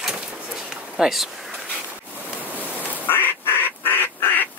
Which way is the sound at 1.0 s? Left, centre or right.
Centre.